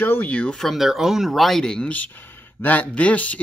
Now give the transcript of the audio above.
Show you from their own writings that this